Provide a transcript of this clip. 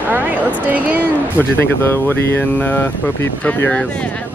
All right, let's dig in. What'd you think of the Woody and Bo Peep topiaries?